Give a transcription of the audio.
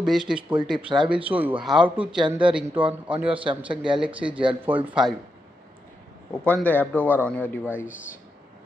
Best Useful Tips. I will show you how to change the ringtone on your Samsung Galaxy Z Fold 5. Open the app drawer on your device.